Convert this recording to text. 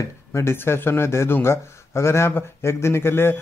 मैं डिस्क्रिप्शन में दे दूंगा। अगर आप एक दिन के लिए।